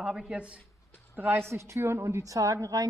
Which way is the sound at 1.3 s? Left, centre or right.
Right.